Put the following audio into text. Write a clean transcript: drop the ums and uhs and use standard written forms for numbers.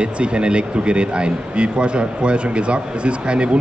Setze ich ein Elektrogerät ein. Wie vorher schon gesagt, es ist keine